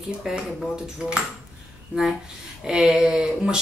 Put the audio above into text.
Aqui, pega, bota de volta, né? Uma.